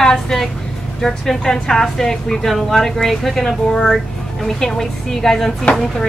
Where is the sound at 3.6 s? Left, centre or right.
Centre.